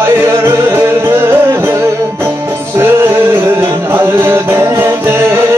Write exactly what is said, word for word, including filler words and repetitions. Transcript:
Ayrılsın.